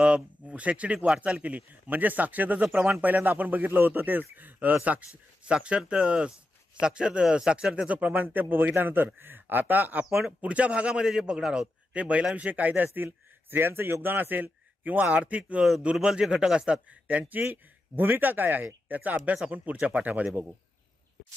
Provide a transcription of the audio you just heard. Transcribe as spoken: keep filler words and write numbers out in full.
शैक्षणिक वाटचाल केली. म्हणजे साक्षरतेचं प्रमाण पहिल्यांदा आपण बघितलं होतं ते साक्ष साक्षर साक्षर साक्षरतेचं प्रमाण ते बघितल्यानंतर आता आपण पुढच्या भागामध्ये जे बघणार आहोत ते महिलांविषयी कायदे असतील, स्त्रियांचं योगदान असेल किंवा आर्थिक दुर्बल जे घटक असतात त्यांची भूमिका काय आहे त्याचा अभ्यास आपण पुढच्या पाठामध्ये बघू.